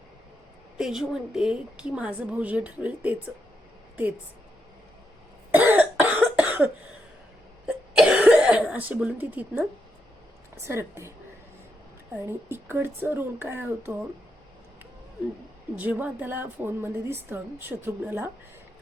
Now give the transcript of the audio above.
तेजू म्हणते की माझं भाऊ जे ठरवेल तेच तेच, असे बोलून ती तिथनं सरकते. आणि इकडचं रोल काय होतो, जेव्हा त्याला फोनमध्ये दिसतं शत्रुघ्नाला.